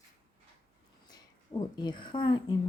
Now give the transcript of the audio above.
U, I, H, M.